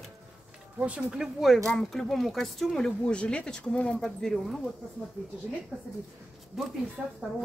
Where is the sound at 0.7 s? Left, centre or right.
Centre.